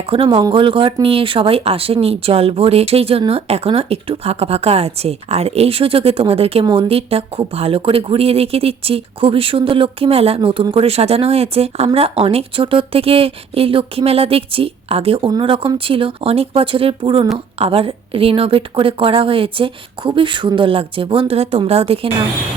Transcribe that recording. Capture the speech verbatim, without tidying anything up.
এখনো মঙ্গলঘট নিয়ে সবাই আসেনি জল ভরে, সেই জন্য এখনো একটু ফাঁকা ফাঁকা আছে। আর এই সুযোগে তোমাদেরকে মন্দিরটা খুব ভালো করে ঘুরিয়ে দেখিয়ে দিচ্ছি। খুবই সুন্দর লক্ষ্মী মেলা নতুন করে সাজানো হয়েছে। আমরা অনেক ছোট থেকে এই লক্ষ্মী মেলা দেখছি, আগে অন্যরকম ছিল, অনেক বছরের পুরনো, আবার রিনোভেট করে করা হয়েছে। খুবই সুন্দর লাগছে বন্ধুরা, তোমরাও দেখে নাও।